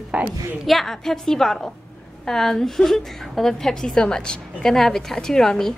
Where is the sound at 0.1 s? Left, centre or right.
Right.